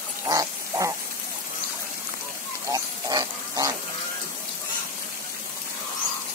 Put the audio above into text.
(no speech)